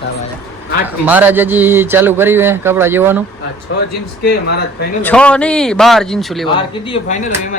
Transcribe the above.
મહારાજ હજી ચાલુ કર્યું હે કપડા જેવાનું. આ 6 જીન્સ કે મારા ફાઇનલ. 6 નહીં, 12 જીન્સ લેવાનું. 12 કીધી ફાઇનલ. એમાં.